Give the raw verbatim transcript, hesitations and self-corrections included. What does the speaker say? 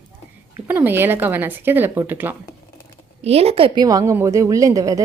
இப்போ நம்ம ஏலக்காவை நசுக்கி அதில் போட்டுக்கலாம். ஏலக்காய் எப்பயும் வாங்கும்போது உள்ளே இந்த விதை.